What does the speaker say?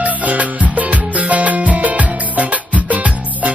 (no speech)